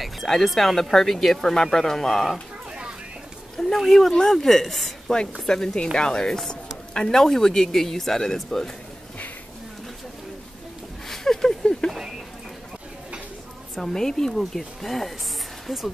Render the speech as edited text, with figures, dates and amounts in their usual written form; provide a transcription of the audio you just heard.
I just found the perfect gift for my brother-in-law. I know he would love this. Like $17. I know he would get good use out of this book. So maybe we'll get this. This will